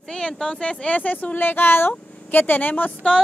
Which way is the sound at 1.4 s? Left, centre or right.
Left.